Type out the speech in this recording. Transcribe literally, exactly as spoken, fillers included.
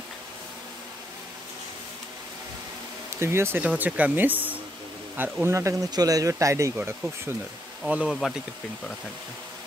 তো ভিউয়ার্স, এটা হচ্ছে কামিজ, আর ওড়নাটা কিন্তু চলে আসবে টাইডাই করা, খুব সুন্দর অল ওভার বাটিকের প্রিন্ট করা থাকবে।